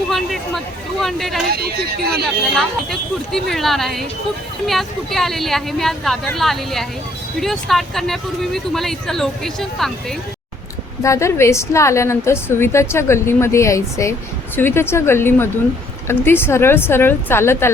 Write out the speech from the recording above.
200 आणि 250मध्ये आपल्याला इथे कुर्ती मिळणार आहे. खूप मी आज कुठे आलेली आहे? मी आज दादरला आलेली आहे. व्हिडिओ स्टार्ट करण्यापूर्वी मी तुम्हाला इथलं लोकेशन सांगते. दादर वेस्टला आल्यानंतर सुविधाच्या गल्लीमध्ये यायचं आहे. सुविधाच्या गल्लीमधून अगदी सरळ सरळ चालत आलं.